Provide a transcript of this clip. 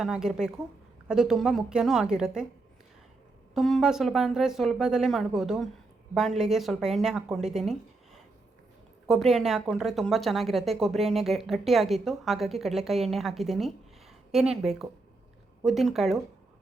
ಚೆನ್ನಾಗಿರಬೇಕು, ಅದು ತುಂಬ ಮುಖ್ಯವೂ ಆಗಿರುತ್ತೆ. ತುಂಬ ಸುಲಭ ಅಂದರೆ ಸುಲಭದಲ್ಲೇ ಮಾಡ್ಬೋದು. ಬಾಣಲೆಗೆ ಸ್ವಲ್ಪ ಎಣ್ಣೆ ಹಾಕ್ಕೊಂಡಿದ್ದೀನಿ. ಕೊಬ್ಬರಿ ಎಣ್ಣೆ ಹಾಕ್ಕೊಂಡ್ರೆ ತುಂಬ ಚೆನ್ನಾಗಿರುತ್ತೆ. ಕೊಬ್ಬರಿ ಎಣ್ಣೆ ಗಟ್ಟಿಯಾಗಿತ್ತು, ಹಾಗಾಗಿ ಕಡಲೆಕಾಯಿ ಎಣ್ಣೆ ಹಾಕಿದ್ದೀನಿ. ಏನೇನು ಬೇಕು? ಉದ್ದಿನಕಾಳು.